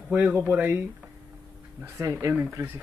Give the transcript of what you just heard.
Juego por ahí. No sé, es una encrucijada.